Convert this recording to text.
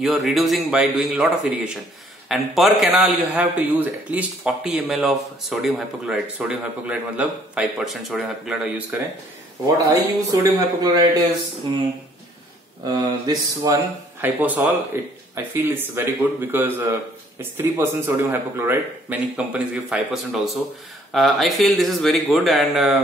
You are reducing by doing a lot of irrigation. And per canal you have to use at least 40 ml of sodium hypochlorite. Sodium hypochlorite matlab 5% sodium hypochlorite use karein. What I use sodium hypochlorite is this one, Hyposol. I feel it's very good because it's 3% sodium hypochlorite. Many companies give 5% also. I feel this is very good, and